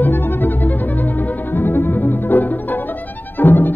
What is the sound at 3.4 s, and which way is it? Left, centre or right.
Violin, left.